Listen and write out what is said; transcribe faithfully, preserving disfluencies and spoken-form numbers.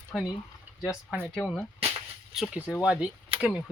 फणी जास्त फण्या ठेवणं चुकीचे, वादी कमी होईल.